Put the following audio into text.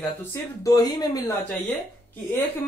तो सिर्फ दो ही में मिलना चाहिए कि एक।